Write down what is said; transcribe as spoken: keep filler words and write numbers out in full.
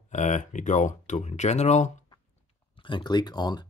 Uh, we go to General and click on